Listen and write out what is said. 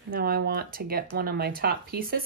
Now I want to get one of my top pieces.